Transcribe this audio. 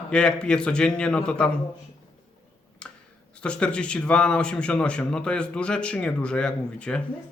Ja jak piję codziennie, no to tam 142 na 88. No to jest duże czy nieduże, jak mówicie?